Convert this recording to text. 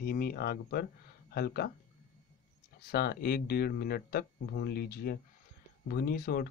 धीमी आग पर हल्का सा 1-1.5 मिनट तक भून लीजिए। भुनी सोंठ।